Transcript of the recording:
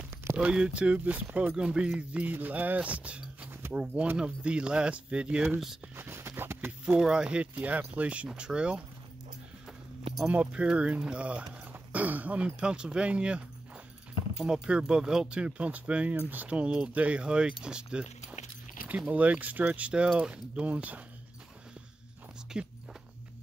Well, YouTube, this is probably going to be the last, or one of the last videos before I hit the Appalachian Trail. I'm up here in I'm in Pennsylvania. I'm up here above Altoona, Pennsylvania. I'm just doing a little day hike just to keep my legs stretched out and just keep